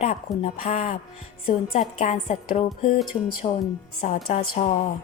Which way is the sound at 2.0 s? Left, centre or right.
Left.